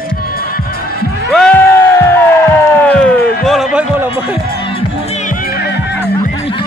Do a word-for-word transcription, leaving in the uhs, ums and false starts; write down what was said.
Goal हाबबाय, गल हाबबाय।